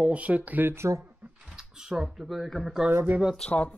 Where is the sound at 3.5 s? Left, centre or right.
Left.